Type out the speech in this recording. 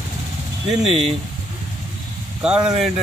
దీన్ని కారణం ఏంటంటే.